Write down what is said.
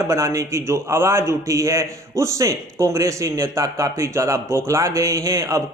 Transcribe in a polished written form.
बनाने की जो आवाज उठी है उससे कांग्रेसी नेता काफी ज्यादा बौखला गए हैं। अब।